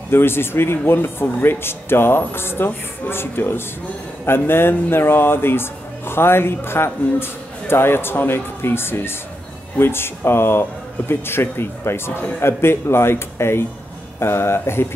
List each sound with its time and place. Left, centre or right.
0.1 s speech: left